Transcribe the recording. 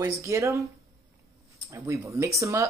Always get them, and we will mix them up.